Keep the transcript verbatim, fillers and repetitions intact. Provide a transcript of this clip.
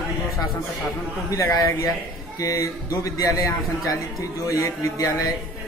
शासन प्रशासन को भी लगाया गया कि दो विद्यालय यहाँ संचालित थी, जो एक विद्यालय।